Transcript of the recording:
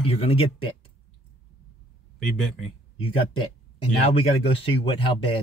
You're going to get bit. They bit me. You got bit. And now we got to go see how bad.